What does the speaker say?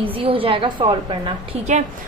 Easy हो जाएगा solve करना, ठीक है।